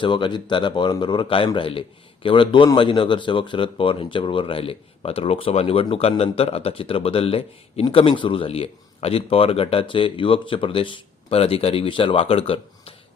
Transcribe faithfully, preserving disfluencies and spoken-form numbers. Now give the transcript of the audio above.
सेवक अजितदादा पवारांबरोबर कायम राहिले. केवळ दोन माजी नगरसेवक शरद पवार यांच्याबरोबर राहिले. मात्र लोकसभा निवडणुकांनंतर आता चित्र बदलले, इन्कमिंग सुरू झाली आहे. अजित पवार गटाचे युवकचे प्रदेश पदाधिकारी विशाल वाकडकर.